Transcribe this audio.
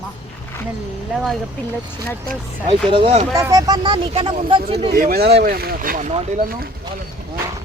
మెల్లగా ఇక పిల్ల వచ్చినట్టు వస్తుంది. హాయ్ శరదా. ఎంతసేపు అన్నా నీకన్నా ముందు వచ్చింది. ఏమైనా ఏమన్నా అంటే ఇలా నువ్వు?